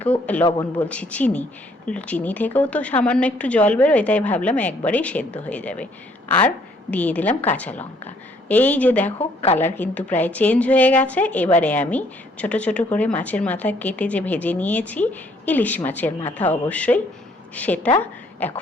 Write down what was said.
লবণ বলছি, চিনি, চিনি থেকেও তো সামান্য একটু জল বেরোয়, তাই ভাবলাম একবারেই সেদ্ধ হয়ে যাবে। আর দিয়ে দিলাম কাঁচা লঙ্কা। এই যে দেখো কালার কিন্তু প্রায় চেঞ্জ হয়ে গেছে। এবারে আমি ছোট ছোট করে মাছের মাথা কেটে যে ভেজে নিয়েছি, ইলিশ মাছের মাথা অবশ্যই, সেটা এখন।